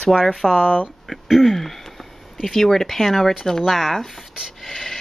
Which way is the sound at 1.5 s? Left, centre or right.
Centre.